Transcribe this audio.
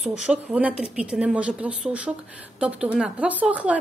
Сушок, вона терпіти не може просушок, тобто вона просохла.